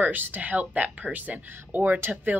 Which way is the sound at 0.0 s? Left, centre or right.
Right.